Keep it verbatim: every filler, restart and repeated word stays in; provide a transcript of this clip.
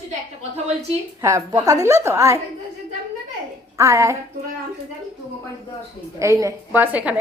একটা কথা বলছি। হ্যাঁ, বকা দিল তো, আয় আয় আয়। এই নে, বাস এখানে।